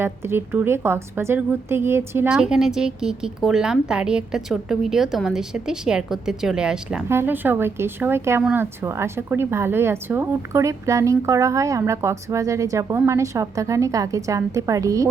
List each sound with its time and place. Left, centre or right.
0.0 s a woman's voice: centre